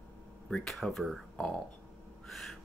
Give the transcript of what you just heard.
Recover all.